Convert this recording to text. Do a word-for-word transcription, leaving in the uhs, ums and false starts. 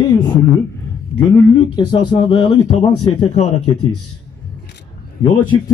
Usulü gönüllülük esasına dayalı bir taban S T K hareketiyiz. Yola çıktık.